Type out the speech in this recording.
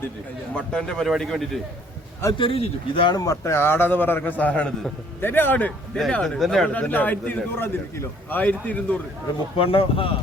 മട്ടന്റെ പരിപാടിക്ക് വേണ്ടിട്ട്. അത് തെരുവ്. ഇതാണ് മട്ടൻ ആടാന്ന് പറഞ്ഞ സാധനമാണിത്. തന്നെയാണ്. തന്നെയാണ്, തന്നെയാണ്. 1200 കിലോ, 1200. ഒരു 30 എണ്ണം.